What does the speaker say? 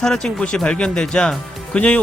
사라진 곳이 발견되자 그녀의